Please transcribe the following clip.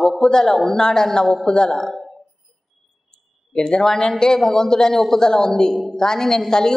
ఒప్పుదల ఉన్నాడన్న ఒప్పుదల. గిరిధరవాణి అంటే భగవంతుడని ఒప్పుదల ఉంది, కానీ నేను కలిగి